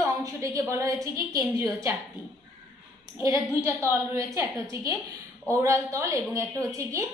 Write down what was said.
অংশটাকে বলা হয়েছে কি কেন্দ্রীয় চাকতি। এটা দুইটা তল রয়েছে, একটা হচ্ছে গিয়ে ওরাল তল এবং একটা হচ্ছে গিয়ে